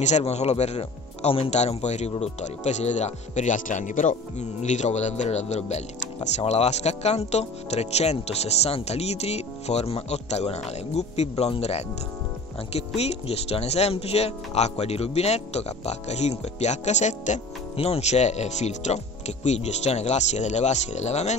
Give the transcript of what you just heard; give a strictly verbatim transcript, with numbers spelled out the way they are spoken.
Mi servono solo per aumentare un po' i riproduttori, poi si vedrà per gli altri anni, però mh, li trovo davvero davvero belli. Passiamo alla vasca accanto, trecentosessanta litri, forma ottagonale, Guppy Blonde Red. Anche qui gestione semplice, acqua di rubinetto, K H cinque, P H sette, non c'è eh, filtro, che qui gestione classica delle vasche di allevamento.